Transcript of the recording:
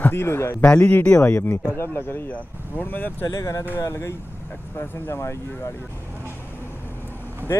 Deal हो जाए। पहली जीटी है भाई अपनी। गजब लग रही है यार, रोड में जब चलेगा ना तो ये अलग ही एक्सप्रेशन जमाएगी ये गाड़ी।